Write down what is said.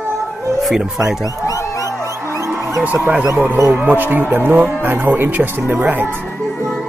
Freedom fighter. I'm very surprised about how much the youth them know and how interesting them write.